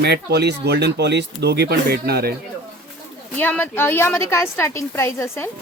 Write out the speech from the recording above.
Mat polish, golden polish दोघी पण भेटणार आहे. यामध्ये काय स्टार्टिंग प्राइस असेल?